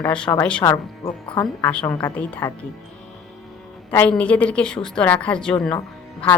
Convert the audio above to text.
সবাই সর্বক্ষণ আশঙ্কাতেই থাকি। তাই নিজেদেরকে সুস্থ রাখার জন্য ভালো।